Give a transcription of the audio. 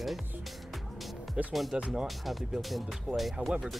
Guys, this one does not have the built-in display. However, there